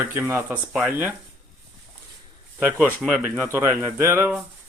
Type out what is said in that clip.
Кімната спальня. Також мебель натуральне дерево.